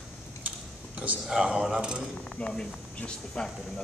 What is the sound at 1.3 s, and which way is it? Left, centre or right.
Speech, centre.